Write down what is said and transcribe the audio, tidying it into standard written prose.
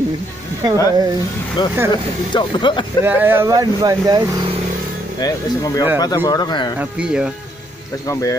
Coba. Ya, ban, guys. Wis ngombe obat ta borong ya? Api ya. Wis ngombe.